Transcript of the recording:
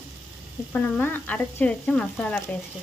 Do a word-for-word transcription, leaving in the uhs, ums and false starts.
இப்போ நம்ம அரைச்சி வச்ச மசாலா பேஸ்ட்டு.